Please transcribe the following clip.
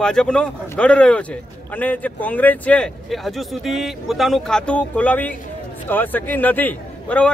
ભાજપનો ગઢ રહ્યો છે અને જે કોંગ્રેસ છે એ હજુ સુધી પોતાનું ખાતું ખોલાવી શકી નથી, બરાબર.